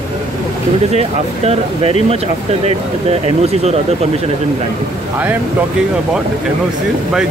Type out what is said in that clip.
So to say after, very much after that, the NOCs or other permission has been granted. I am talking about NOCs by.